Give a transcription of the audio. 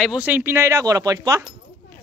Aí você empina ele agora, pode pá?